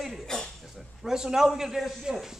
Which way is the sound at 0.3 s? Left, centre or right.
Centre.